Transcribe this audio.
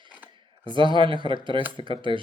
Загальна характеристика тижня.